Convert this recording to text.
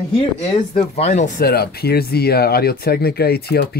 Here is the vinyl setup. Here's the Audio-Technica ATLP